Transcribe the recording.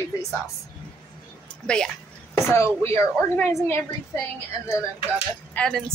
Sauce. But yeah, so we are organizing everything, and then I've got to add in